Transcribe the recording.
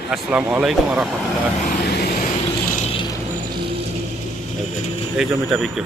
আসসালামু আলাইকুম রহমতুল্লাহ। এই জমিটা বিক্রি।